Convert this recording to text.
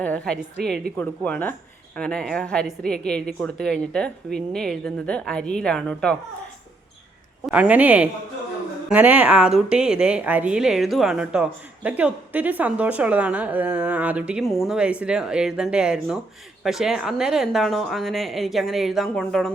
ഹരിശ്രീ എഴുതി കൊടുക്കുവാണ്. അങ്ങനെ ഹരിശ്രീയൊക്കെ എഴുതി കൊടുത്തു കഴിഞ്ഞിട്ട് പിന്നെ എഴുതുന്നത് അരിയിലാണ് കേട്ടോ. അങ്ങനെ ആദൂട്ടി ഇതേ അരിയിൽ എഴുതുവാണ് കേട്ടോ. ഇതൊക്കെ ഒത്തിരി സന്തോഷമുള്ളതാണ്. ആദൂട്ടിക്ക് 3 വയസ്സിൽ എഴുതണ്ടായിരുന്നു. പക്ഷേ അന്നേരം എന്താണോ അങ്ങനെ എനിക്കങ്ങനെ എഴുതാൻ കൊണ്ടുപോകണം.